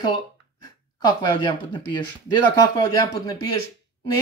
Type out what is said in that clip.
Kakva je odjedanput ne piješ? Deda, kakva je odjedanput ne piješ?